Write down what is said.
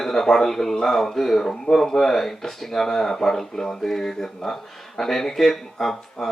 எழுதின பாடல்கள்லாம் வந்து ரொம்ப ரொம்ப இன்ட்ரெஸ்டிங்கான பாடல்களை வந்து எழுதியிருந்தான். அண்ட் எனக்கே.